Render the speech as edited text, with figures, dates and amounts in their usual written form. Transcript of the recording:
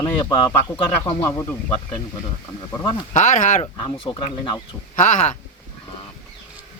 તમે પાકું કરી રાખો, હું આ બધું વાત કરીને બધું તમને બરોબર ને? હાર હાર. હા, હું છોકરાને લઈને આવું છું. હા હા. હા.